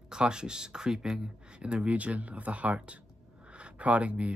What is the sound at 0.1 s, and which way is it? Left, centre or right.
Speech, centre.